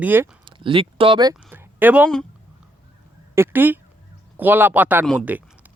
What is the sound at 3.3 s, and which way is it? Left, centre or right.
Speech, right.